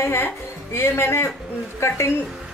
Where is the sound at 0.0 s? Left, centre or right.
Left.